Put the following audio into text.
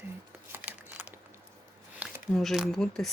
Можуть бути.